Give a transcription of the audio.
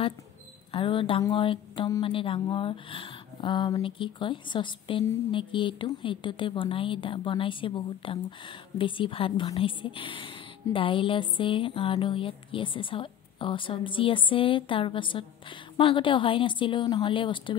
আৰু ডাঙৰ, একদম মানে ডাঙৰ, মানে কি কয়, চচপেন নে কি এইটো, সেইটোতে বনাইছে। বহুত ডাঙৰ, বেছি ভাত বনাইছে। দাইল আছে আৰু ইয়াত কি আছে চাওঁ। অঁ, চব্জি আছে। তাৰপাছত মই আগতে অহাই নাছিলোঁ, নহ'লে বস্তু।